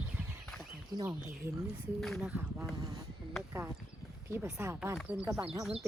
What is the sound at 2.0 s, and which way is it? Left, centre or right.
Speech, centre.